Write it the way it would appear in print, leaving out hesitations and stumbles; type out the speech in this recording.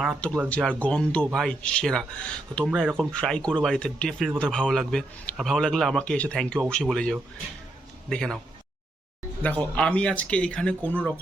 মারাত্মক লাগছে, আর গন্ধ ভাই সেরা। তো তোমরা এরকম ট্রাই করো বাড়িতে, ডেফিনেটলি তোমাদের ভালো লাগবে। আর ভালো লাগলে আমাকে এসে thank you অবশ্যই বলে যেও। দেখে নাও। দেখো, আমি আজকে এখানে কোনো রকম।